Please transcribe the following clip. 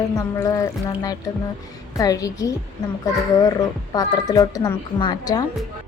നമ്മൾ നന്നായിട്ടൊന്ന് കഴുകി നമുക്കത് വേറൊരു പാത്രത്തിലോട്ട് നമുക്ക് മാറ്റാം.